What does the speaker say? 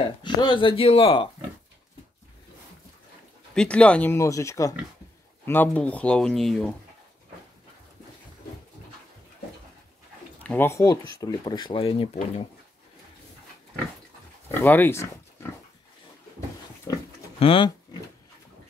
Что за дела? Петля немножечко набухла у нее. В охоту, что ли, пришла, я не понял. Лариска. А?